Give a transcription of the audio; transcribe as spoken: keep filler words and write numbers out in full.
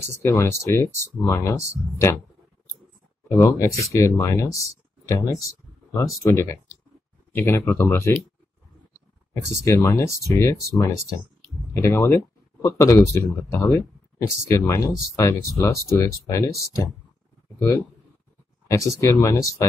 X square minus three x minus ten এবং x square minus ten x plus twenty five. এখানে প্রথম রাশি x square minus three x minus ten, এটাকে আমাদের উৎপাদক বিশ্লেষণ করতে হবে। X square minus five x plus two x minus ten equal x square minus five.